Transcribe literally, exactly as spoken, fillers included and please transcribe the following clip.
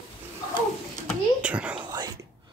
Okay. Turn on the light.